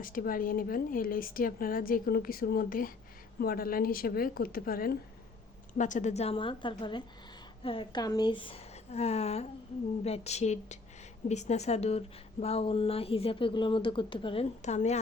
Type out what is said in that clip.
কাজটি বাড়িয়ে নেবেন। এই লেসটি আপনারা যে কোনো কিছুর মধ্যে বর্ডার লাইন হিসেবে করতে পারেন। বাচ্চাদের জামা, তারপরে কামিজ, বেডশিট, বিছনা চাদর বা ওড়না, হিজাব এগুলোর মধ্যে করতে পারেন। তো আমি